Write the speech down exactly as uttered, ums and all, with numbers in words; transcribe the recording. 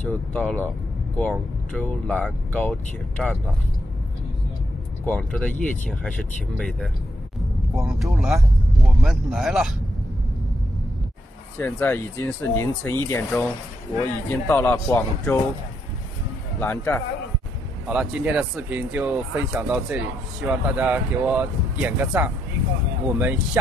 就到了广州南高铁站了。广州的夜景还是挺美的。广州南，我们来了。现在已经是凌晨一点钟，我已经到了广州南站。好了，今天的视频就分享到这里，希望大家给我点个赞，我们下。